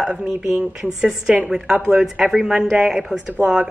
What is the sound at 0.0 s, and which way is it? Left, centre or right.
A woman's voice, centre.